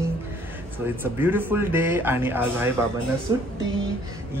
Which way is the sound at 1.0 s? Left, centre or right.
Centre.